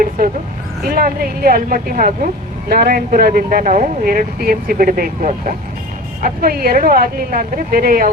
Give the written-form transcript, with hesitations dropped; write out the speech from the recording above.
ಬಿಡಿಸೋದು, ಇಲ್ಲ ಅಂದ್ರೆ ಇಲ್ಲಿ ಅಲ್ಮಟ್ಟಿ ಹಾಗೂ ನಾರಾಯಣಪುರದಿಂದ ನಾವು 2 TMC ಬಿಡಬೇಕು ಅಂತ. ಅಥವಾ ಈ ಎರಡು ಆಗ್ಲಿಲ್ಲ ಅಂದ್ರೆ ಬೇರೆ ಯಾವ.